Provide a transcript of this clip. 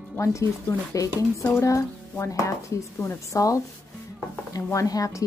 1 teaspoon of baking soda, 1/2 teaspoon of salt, and 1/2